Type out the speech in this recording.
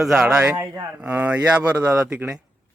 झाड आहे. या बरं दादा तिकडे.